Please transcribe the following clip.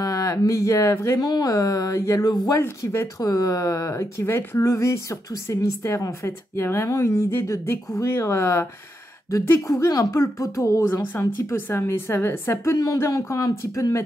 Mais il y a vraiment il y a le voile qui va être levé sur tous ces mystères en fait. Il y a vraiment une idée de découvrir un peu le poteau rose, hein, c'est un petit peu ça, mais ça peut demander encore un petit peu de